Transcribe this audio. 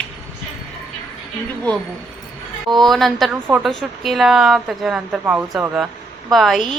बाबू. हो, नंतर फोटोशूट केला. त्याच्यानंतर माऊचा बघा बाई.